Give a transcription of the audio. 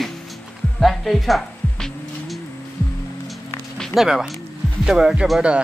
来这一片，那边吧，这边的。